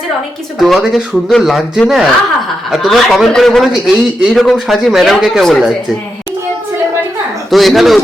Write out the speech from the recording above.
অনেক কিছু। তোমাকে যে সুন্দর লাগছে না, আর তোমরা কমেন্ট করে বলো যে এইরকম সাজে ম্যাডামকে কেমন লাগছে। হ্যাঁ, ছেলের বাড়ি না। তো এখানে।